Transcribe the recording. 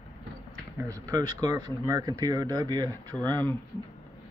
There's a postcard from the American POW Jerome.